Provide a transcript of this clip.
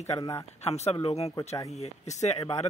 करना हम सब लोगों को चाहिए। इससे इबारत।